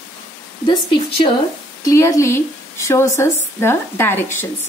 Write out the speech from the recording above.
This picture clearly shows us the directions.